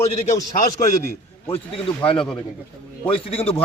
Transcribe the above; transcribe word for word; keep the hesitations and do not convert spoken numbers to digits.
যদি কেউ সাহস করে যদি, পরিস্থিতি কিন্তু ভয়ানক হবে, কিন্তু পরিস্থিতি কিন্তু।